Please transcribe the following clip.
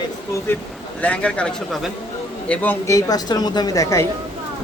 Exclusive লেহেঙ্গার collection পাবেন। এবং এই পাঁচটার মধ্যে আমি দেখাই।